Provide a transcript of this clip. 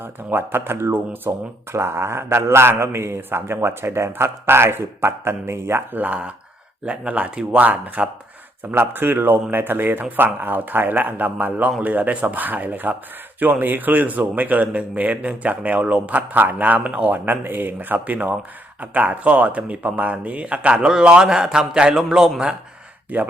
จังหวัดพัทลุงสงขลาด้านล่างก็มี 3 จังหวัดชายแดนภาคใต้คือปัตตานียะลา และนราธิวาสนะครับสำหรับคลื่นลมในทะเลทั้งฝั่งอ่าวไทยและอันดามันล่องเรือได้สบายเลยครับ ช่วงนี้คลื่นสูงไม่เกิน 1 เมตร เนื่องจากแนวลมพัดผ่านน้ำมันอ่อนนั่นเองนะครับ พี่น้องอากาศก็จะมีประมาณนี้ อากาศร้อนๆฮะทำใจร่มๆฮะ อย่า